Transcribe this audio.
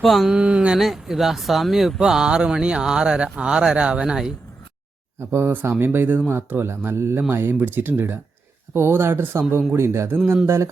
അപ്പോൾ അങ്ങനെ ഇതാ സമയം ഇപ്പോൾ 6 മണി 6:30 അവനായി. അപ്പോൾ സമയം പെയ്തത് മാത്രമല്ല, നല്ല മഴയും പിടിച്ചിട്ടുണ്ട് ഇടാ. അപ്പോൾ ഓതായിട്ടൊരു സംഭവം കൂടി ഉണ്ട്, അത് നിങ്ങൾ എന്തായാലും.